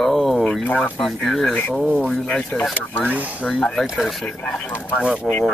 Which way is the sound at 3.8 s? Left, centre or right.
Centre.